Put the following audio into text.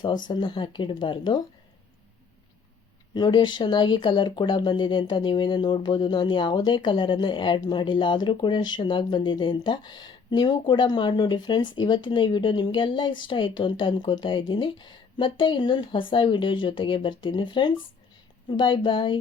ಸಾಸನ್ನು ಹಾಕಿಡಬಾರ್ದು. ನೋಡಿ, ಎಷ್ಟು ಚೆನ್ನಾಗಿ ಕಲರ್ ಕೂಡ ಬಂದಿದೆ ಅಂತ ನೀವೇನೋ ನೋಡ್ಬೋದು. ನಾನು ಯಾವುದೇ ಕಲರನ್ನು ಆ್ಯಡ್ ಮಾಡಿಲ್ಲ, ಆದರೂ ಕೂಡ ಎಷ್ಟು ಚೆನ್ನಾಗಿ ಬಂದಿದೆ ಅಂತ. ನೀವು ಕೂಡ ಮಾಡಿ ನೋಡಿ ಫ್ರೆಂಡ್ಸ್. ಇವತ್ತಿನ ವಿಡಿಯೋ ನಿಮಗೆಲ್ಲ ಇಷ್ಟ ಆಯಿತು ಅಂತ ಅನ್ಕೋತಾ ಇದ್ದೀನಿ. ಮತ್ತು ಇನ್ನೊಂದು ಹೊಸ ವಿಡಿಯೋ ಜೊತೆಗೆ ಬರ್ತೀನಿ ಫ್ರೆಂಡ್ಸ್. ಬಾಯ್ ಬಾಯ್.